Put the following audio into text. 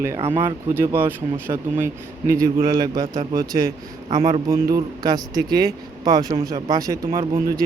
আমার খুঁজে পাওয়ার সমস্যা, তুমি নিজেরগুলো লিখবা। তারপর হচ্ছে আমার বন্ধুর কাছ থেকে পাওয়া সমস্যা, বাসায় তোমার বন্ধু যে।